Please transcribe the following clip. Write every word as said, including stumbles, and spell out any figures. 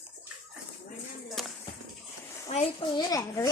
ไว้ตรงนี้แหละเดี๋ยว